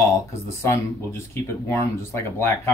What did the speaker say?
Because the sun will just keep it warm, just like a black.